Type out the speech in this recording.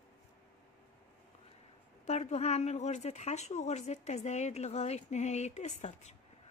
برضو هعمل غرزة حشو وغرزة تزايد لغاية نهاية السطر.